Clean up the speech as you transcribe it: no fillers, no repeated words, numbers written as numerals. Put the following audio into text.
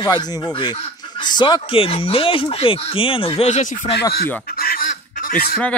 Vai desenvolver. Só que mesmo pequeno, veja esse frango aqui, ó. Esse frango